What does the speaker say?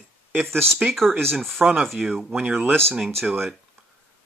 If the speaker is in front of you when you're listening to it,